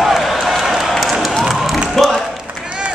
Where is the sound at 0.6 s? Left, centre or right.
Centre.